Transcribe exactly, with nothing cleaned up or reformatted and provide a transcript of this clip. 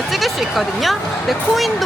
찍을 수 있거든요. 근데 코인도.